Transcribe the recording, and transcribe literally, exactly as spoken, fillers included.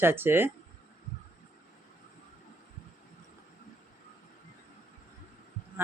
வச்சாச்சு.